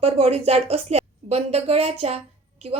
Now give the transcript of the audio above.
Body जाड असल्यास बंद गळ्याच्या किंवा.